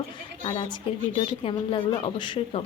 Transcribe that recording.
আর আজকের ভিডিওটা কেমন লাগলো অবশ্যই।